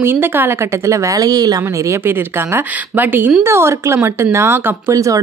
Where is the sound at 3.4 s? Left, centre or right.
Right.